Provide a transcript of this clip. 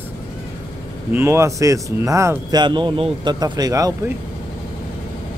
No haces nada, o sea, no, está fregado, pues.